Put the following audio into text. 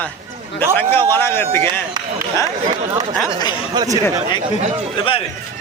இந்த சங்க வளாகத்துக்கு இந்த பாரு.